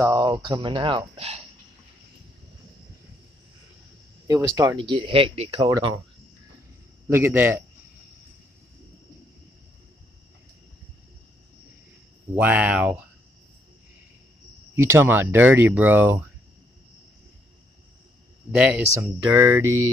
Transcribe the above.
All coming out. It was starting to get hectic. Hold on. Look at that. Wow. You talking about dirty, bro. That is some dirty.